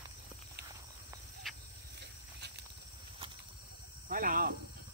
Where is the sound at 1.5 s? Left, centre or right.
Centre.